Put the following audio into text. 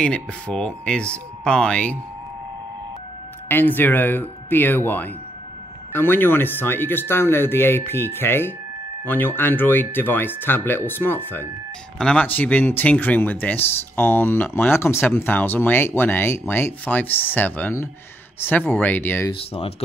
Seen it before, is by N0BOY. And when you're on his site, you just download the APK on your Android device, tablet or smartphone. And I've actually been tinkering with this on my ICOM 7000, my 818, my 857, several radios that I've got.